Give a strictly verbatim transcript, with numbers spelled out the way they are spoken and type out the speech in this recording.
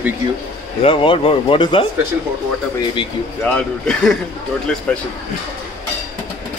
B Q. Yeah, what, what, what is that? Special hot water by A B Q. Yeah, dude. Totally special.